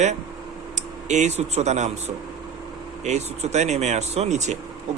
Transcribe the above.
H উচ্চতা নামছো, H উচ্চতায় নেমে আসছো নিচে।